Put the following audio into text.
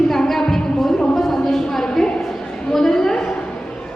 இருக்காங்க அப்படிங்கும்போது ரொம்ப சந்தோஷமா இருக்கு. முதல்ல.